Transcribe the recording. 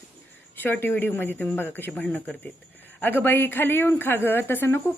Short व्हिडिओमध्ये तुम्ही बघा कशी भांडणं करतात. अगं बाई, खाली येऊन खा ग, तसं नको.